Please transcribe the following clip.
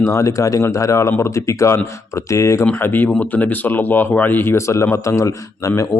നാല് കാര്യങ്ങൾ ധാരാളം വർദ്ധിപ്പിക്കാൻ പ്രത്യേകം ഹബീബ് മുത്തുനബി സല്ലല്ലാഹു അലൈഹി വസല്ലമ തങ്ങൾ നമ്മെ.